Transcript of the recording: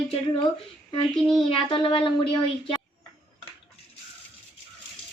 ഒഴിച്ചിട്ടുള്ളൂ. നമുക്കിനി ഇതിനകത്തുള്ള വെള്ളം കൂടി ഒഴിക്കാം.